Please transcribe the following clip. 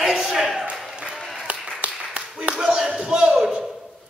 Nation. We will implode.